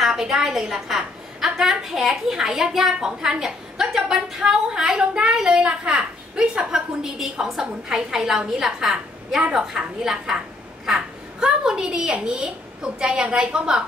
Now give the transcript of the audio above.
ไปได้เลยล่ะค่ะ อาการแผลที่หายยากๆของท่านเนี่ยก็จะบรรเทาหายลงได้เลยล่ะค่ะ ด้วยสรรพคุณดีๆของสมุนไพรไทยเรานี้ล่ะค่ะหญ้าดอกขาวนี่ล่ะค่ะค่ะ ข้อมูลดีๆอย่างนี้ถูกใจอย่างไรก็บอก